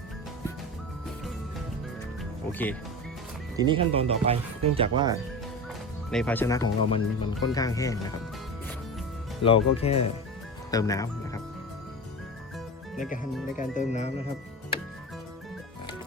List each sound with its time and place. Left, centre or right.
2.5 s speech: centre
3.6 s speech: centre
6.1 s speech: centre
9.4 s speech: centre
13.6 s speech: left